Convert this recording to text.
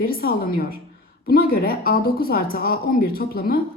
Sağlanıyor. Buna göre A9 artı A11 toplamı.